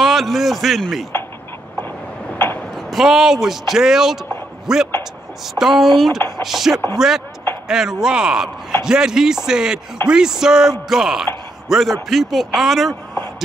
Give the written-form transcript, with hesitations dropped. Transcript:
God lives in me. Paul was jailed, whipped, stoned, shipwrecked, and robbed. Yet he said, we serve God, whether people honor,